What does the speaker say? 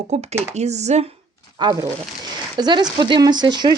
Покупки із Аврори. Зараз подивимося, що.